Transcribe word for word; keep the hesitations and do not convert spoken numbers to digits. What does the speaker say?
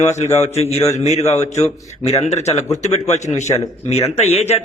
శ్రీనివాసులు కావచ్చు, ఈ రోజు మీరు కావచ్చు, మీరందరూ చాలా గుర్తుపెట్టుకోవాల్సిన విషయాలు. మీరంతా ఏ జాతి?